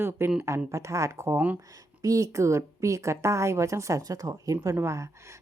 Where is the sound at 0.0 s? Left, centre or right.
Right.